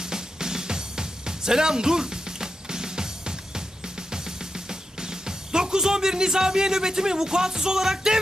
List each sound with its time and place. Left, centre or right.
0.0 s music: centre